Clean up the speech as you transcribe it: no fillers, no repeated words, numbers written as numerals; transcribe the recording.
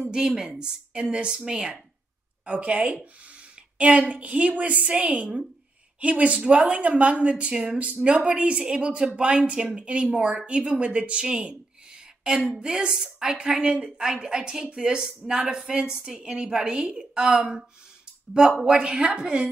Demons in this man, okay? And he was saying he was dwelling among the tombs. Nobody's able to bind him anymore, even with a chain. And this, I take this, not offense to anybody, but what happens